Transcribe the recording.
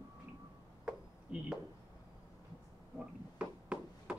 E 1.